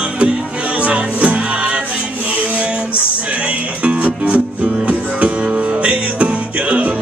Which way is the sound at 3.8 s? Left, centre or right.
Right.